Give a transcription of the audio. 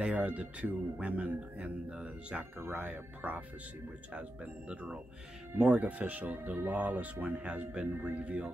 They are the two women in the Zechariah prophecy, which has been literal. Morgue official, the lawless one has been revealed.